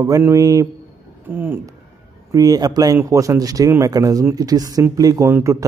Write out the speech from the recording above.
When we applying force on the steering mechanism, it is simply going to